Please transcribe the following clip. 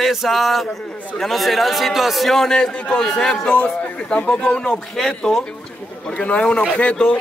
Ya no serán situaciones ni conceptos, tampoco un objeto, porque no es un objeto.